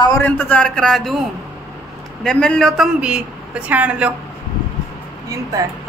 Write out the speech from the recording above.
और इंतजार करा दूं, ले मिल लो तुम भी, पछाण लो इनतै।